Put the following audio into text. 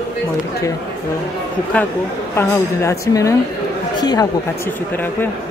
뭐 이렇게 국하고 빵하고 주는데 아침에는 tea하고 같이 주더라고요.